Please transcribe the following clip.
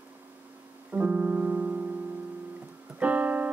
(no speech)